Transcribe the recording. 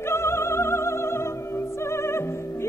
Ganze.